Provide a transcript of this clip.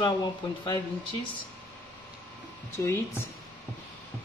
1.5 inches to it.